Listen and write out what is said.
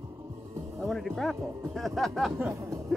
I wanted to grapple.